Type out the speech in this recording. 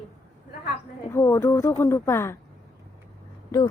โอ้โห ดูทุกคนดูปาก ดู